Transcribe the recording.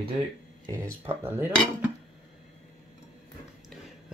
You do is pop the lid on.